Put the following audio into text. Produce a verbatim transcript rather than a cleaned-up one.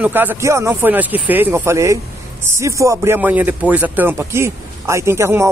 No caso aqui, ó, não foi nós que fez, como eu falei. Se for abrir amanhã depois a tampa aqui, aí tem que arrumar.